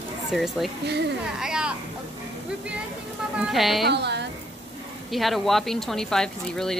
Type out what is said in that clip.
Seriously. I got a root beer thing in my bottle. Okay. He had a whopping 25 because he really